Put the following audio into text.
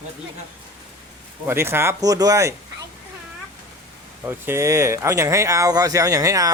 สวัสดีครับ สวัสดีครับ พูดด้วย โอเค เอาอย่างให้เอาก็เสียเอาอย่างให้เอา